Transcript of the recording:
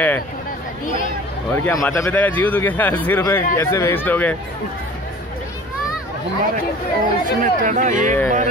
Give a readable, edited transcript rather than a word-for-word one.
और क्या, माता पिता का जीव दुखे, 80 रुपए कैसे वेस्ट हो गए। हमारे इसमें चढ़ा एक बार।